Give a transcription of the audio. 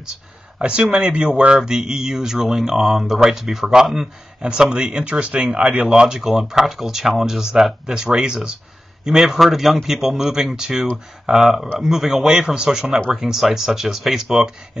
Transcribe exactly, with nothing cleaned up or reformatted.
I assume many of you are aware of the E U's ruling on the right to be forgotten and some of the interesting ideological and practical challenges that this raises. You may have heard of young people moving to uh, moving away from social networking sites such as Facebook.